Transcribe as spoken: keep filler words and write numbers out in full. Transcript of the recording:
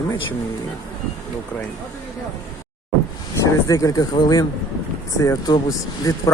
Німеччини і до України. Через декілька хвилин цей автобус відправиться.